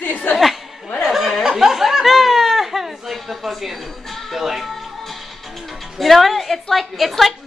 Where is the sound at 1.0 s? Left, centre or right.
Centre.